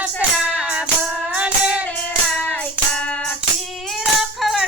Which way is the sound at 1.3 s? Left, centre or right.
Right.